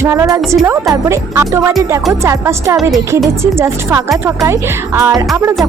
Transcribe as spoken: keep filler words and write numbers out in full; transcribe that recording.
ভালো লাগছিল। তারপরে তোমাদের দেখো চারপাশটা আমি দেখিয়ে দিচ্ছি, জাস্ট ফাঁকায় ফাঁকায়। আর আমরা।